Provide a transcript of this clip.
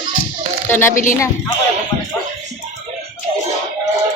Ito, nabili na.